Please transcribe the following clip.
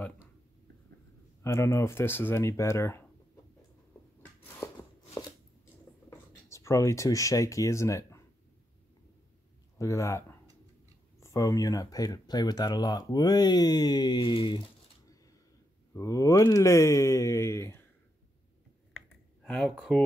But I don't know if this is any better. It's probably too shaky, isn't it? Look at that. Foam unit. Play with that a lot. Whee! Wooly! How cool.